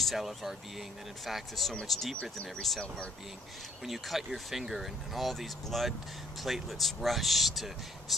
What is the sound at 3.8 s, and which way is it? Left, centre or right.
Speech, centre.